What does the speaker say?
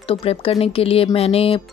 तो प्रेप करने के लिए मैंने